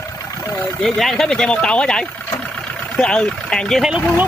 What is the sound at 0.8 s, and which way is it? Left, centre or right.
Speech, centre.